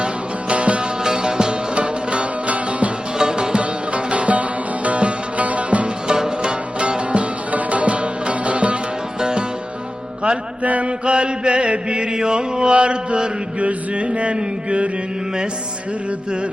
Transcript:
Kalpten kalbe bir yol vardır, gözünen görünmez sırdır.